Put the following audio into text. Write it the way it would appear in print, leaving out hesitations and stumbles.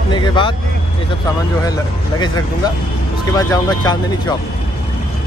के बाद ये सब सामान जो है लगेज रख दूंगा, उसके बाद जाऊंगा चांदनी चौक।